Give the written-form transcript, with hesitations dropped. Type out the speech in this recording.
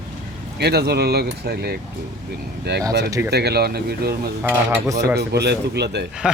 এটা জোরের লোক চাইলে একটু দিন। একবারে দিতে গেলে অনেক ভিডিওর মধ্যে হ্যাঁ, বুঝতে পারছি, বুঝতে বলে তুগলা দেয়।